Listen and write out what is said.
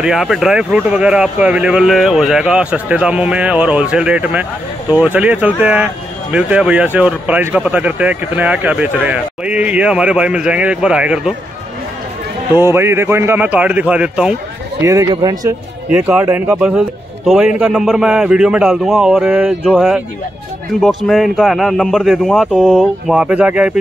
और यहाँ पे ड्राई फ्रूट वगैरह आपको अवेलेबल हो जाएगा सस्ते दामों में और होलसेल रेट में। तो चलिए चलते हैं, मिलते हैं भैया से और प्राइस का पता करते हैं कितने हैं, क्या बेच रहे हैं। भाई ये हमारे भाई मिल जाएंगे, एक बार हाई कर दो। तो भाई देखो इनका मैं कार्ड दिखा देता हूँ, ये देखिए फ्रेंड्स ये कार्ड है इनका बस। तो भाई इनका नंबर मैं वीडियो में डाल दूंगा और जो है बॉक्स में इनका है ना नंबर दे दूंगा, तो वहाँ पे जाके आप।